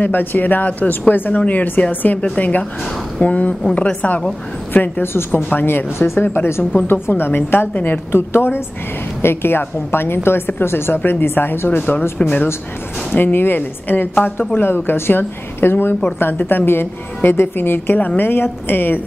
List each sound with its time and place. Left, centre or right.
0.0 s a woman's voice: left
5.0 s a woman's voice: left
6.7 s a woman's voice: left
8.1 s a woman's voice: left
12.2 s a woman's voice: left
13.1 s a woman's voice: left
14.5 s a woman's voice: left